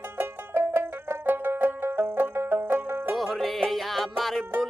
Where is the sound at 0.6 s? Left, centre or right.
Right.